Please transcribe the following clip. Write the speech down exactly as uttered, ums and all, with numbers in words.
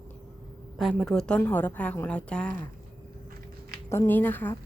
ไปมาดูต้นโหระพาของเราจ้า ต้นนี้นะคะ